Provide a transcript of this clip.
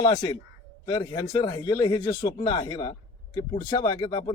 असेल तर ह्यांचं राहिलेलं हे जे स्वप्न आहे ना, ते पुढच्या बागेत आपण.